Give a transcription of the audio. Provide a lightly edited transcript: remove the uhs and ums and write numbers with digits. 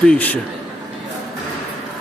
Fish.